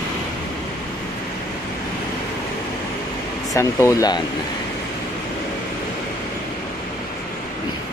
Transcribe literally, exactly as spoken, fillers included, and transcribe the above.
Santolan.